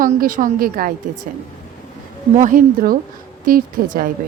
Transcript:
সঙ্গে সঙ্গে গাইতেছেন। মহেন্দ্র তীর্থে যাইবে।